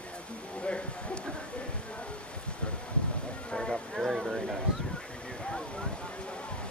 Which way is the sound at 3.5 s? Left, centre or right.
Centre.